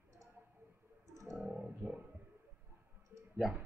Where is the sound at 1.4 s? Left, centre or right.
Centre.